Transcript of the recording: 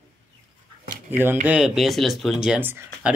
இது வந்து bacillus thuringiensis.